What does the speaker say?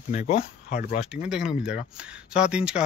अपने को hard plastic में देखने को मिल जाएगा। 7 इंच का।